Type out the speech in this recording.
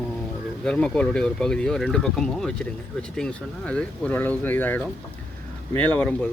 ஒரு தர்மக்கோலுடைய ஒரு பகுதியோ ரெண்டு பக்கமும் வச்சுடுங்க. வச்சுட்டிங்கன்னு சொன்னால் அது ஓரளவுக்கு இதாகிடும். மேலே வரும்போது.